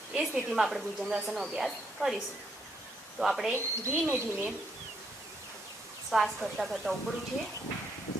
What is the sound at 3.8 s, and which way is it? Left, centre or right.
Speech, right.